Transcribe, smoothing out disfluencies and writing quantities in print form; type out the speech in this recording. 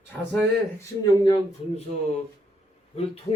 자사의 핵심 역량 분석을 통해.